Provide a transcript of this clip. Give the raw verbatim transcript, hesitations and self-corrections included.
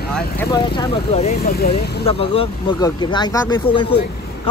Đấy, em ơi, em trai mở cửa đi, mở cửa đi, không đập vào gương, mở cửa kiểm tra anh phát bên phụ, bên phụ.